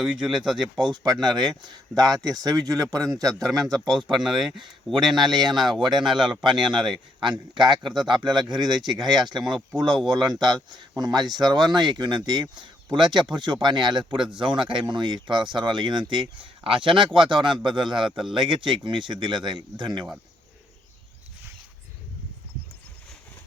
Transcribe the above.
26 जुलैचा जे पाऊस पडणार आहे, 10 ते 26 जुलैपर्यंतच्या दरम्यानचा पाऊस पडणार आहे. वडे नाले येणार, वड्या नाल्याला पाणी येणार आहे. आणि काय करतात, आपल्याला घरी जायची घाई असल्यामुळं पुलं ओलांडतात. म्हणून माझी सर्वांना एक विनंती, पुलाच्या फरशीवर पाणी आल्यास पुढे जाऊ नका म्हणून ही सर्वांना विनंती. अचानक वातावरणात बदल झाला तर लगेच एक मेसेज दिला जाईल. धन्यवाद.